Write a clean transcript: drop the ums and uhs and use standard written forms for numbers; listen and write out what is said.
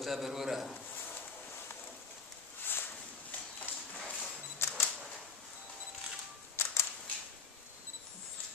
በርበረ።